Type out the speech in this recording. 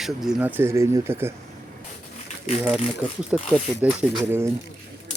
12 гривень така. І гарна капуста така по 10 гривень.